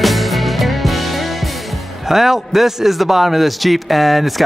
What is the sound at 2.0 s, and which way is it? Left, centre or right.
A man's voice, centre.